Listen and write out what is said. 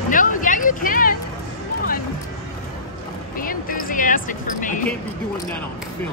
No, yeah, you can. Come on. Be enthusiastic for me. I can't be doing that on film.